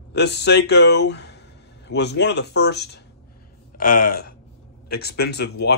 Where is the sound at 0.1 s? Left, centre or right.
Left.